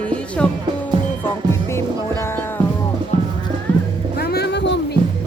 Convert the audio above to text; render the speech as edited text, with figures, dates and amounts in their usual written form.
สีชมพูของพี่ปิมหมูดาว มามามาโฮมนี่